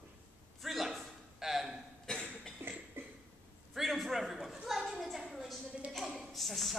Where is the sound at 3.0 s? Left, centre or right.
Right.